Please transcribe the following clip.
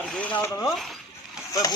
જોઈને આવો તમે હો.